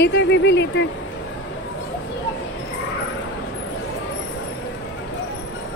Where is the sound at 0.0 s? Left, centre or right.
Left.